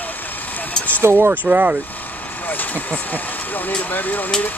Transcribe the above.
It still works without it. Right. You don't need it, baby. You don't need it.